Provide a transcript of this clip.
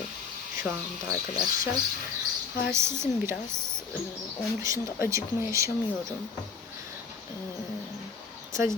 Şu anda arkadaşlar. Halsizim biraz. Onun dışında acıkma yaşamıyorum. Sadece